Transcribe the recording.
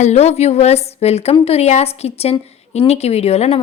Hello viewers, welcome to Riya's kitchen. இன்றைக்கி வீடியோவில் நம்ம